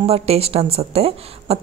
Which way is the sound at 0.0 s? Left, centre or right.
Right.